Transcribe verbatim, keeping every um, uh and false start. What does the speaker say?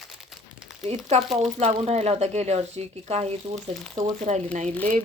इतका पाऊस लागून राहिला होता गेल्या वर्षी की काहीच उरसाची चवच राहिली नाही. लय.